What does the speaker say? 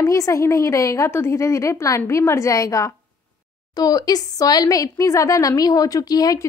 ही सही नहीं रहेगा तो धीरे धीरे प्लांट भी मर जाएगा। तो इस सॉइल में इतनी ज़्यादा नमी हो चुकी है।